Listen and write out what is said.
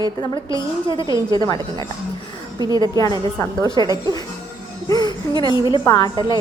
നമ്മൾ ക്ലീൻ ചെയ്ത് ക്ലീൻ ചെയ്ത് മടുക്കും കേട്ടോ. പിന്നെ ഇതൊക്കെയാണ് എന്റെ സന്തോഷം ഇടയ്ക്ക്. ഇങ്ങനെ ടിവിയിൽ പാട്ടെല്ലാം.